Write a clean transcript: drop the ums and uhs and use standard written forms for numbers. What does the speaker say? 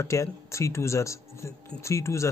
10, 3 twos are 3 twos are.